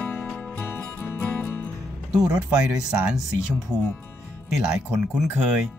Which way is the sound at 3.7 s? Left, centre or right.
Right.